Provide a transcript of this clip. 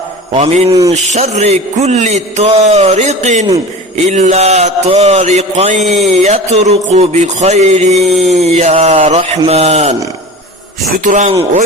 ওয়া মিন শাররি কুল্লি তারিকিন ইল্লা তারিকান ইয়াতরুকু বিখাইরিন ইয়া রহমান। সুতরাং ওই